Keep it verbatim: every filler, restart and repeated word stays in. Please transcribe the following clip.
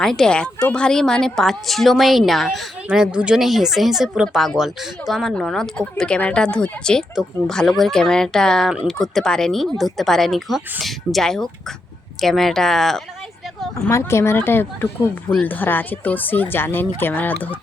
হাঁড়িটা এত ভারী, মানে পাচ্ছিলামই না, মানে দুজনে হেসে হেসে পুরো পাগল। তো আমার ননদ খুব ক্যামেরাটা ধরছে, তো ভালো করে ক্যামেরাটা করতে পারেনি, ধরতে পারেনি খো। যাই হোক, ক্যামেরাটা আমার ক্যামেরাটা একটুকু ভুল ধরা আছে, তো সে জানেনি ক্যামেরা ধরতে।